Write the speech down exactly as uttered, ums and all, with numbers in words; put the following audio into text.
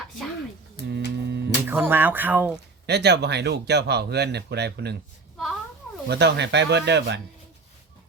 อืม มีคนมาเอาเข้า แล้วเจ้าบ่ให้ลูกเจ้าเผาเฮือนเนี่ยผู้ใดผู้หนึ่ง บ่ บ่ต้องให้ไปเบิดเด้อบัด